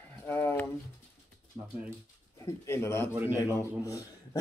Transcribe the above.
Nachtmerrie. Inderdaad, Worden Nederlanders onder ons.